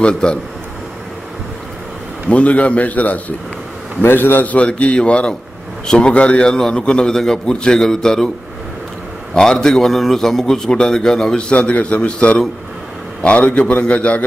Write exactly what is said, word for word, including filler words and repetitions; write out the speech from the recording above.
ఫలితాలు. ముందుగా మేషరాశి. మేషరాశి వారికి ఈ వారం శుభకార్యాలను అనుకున్న విధంగా పూర్తి చేయగలుగుతారు. ఆర్థిక వనరులు సమకూర్చుకోవడానికి గాను అవిశ్రాంతిగా శ్రమిస్తారు. ఆరోగ్యపరంగా జాగ్రత్త.